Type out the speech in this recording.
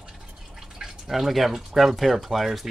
I'm going to grab a pair of pliers to